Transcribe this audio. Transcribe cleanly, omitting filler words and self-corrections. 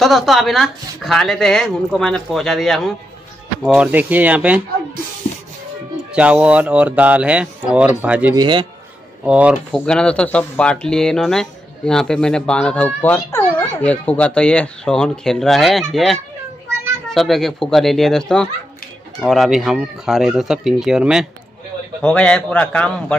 तो दोस्तों अभी ना खा लेते हैं, उनको मैंने पहुंचा दिया हूँ। और देखिए यहाँ पे चावल और दाल है और भाजी भी है और फुग्गा ना दोस्तों सब बांट लिए इन्होंने। यहाँ पे मैंने बांधा था ऊपर एक फुग्गा, तो ये सोहन खेल रहा है, ये सब एक एक फुग्गा ले लिया दोस्तों। और अभी हम खा रहे हैं दोस्तों पिंकी और मैं। हो गया है पूरा काम।